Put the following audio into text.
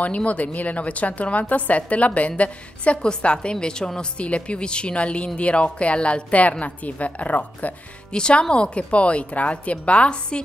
Del 1997 la band si è accostata invece a uno stile più vicino all'indie rock e all'alternative rock. Diciamo che poi tra alti e bassi.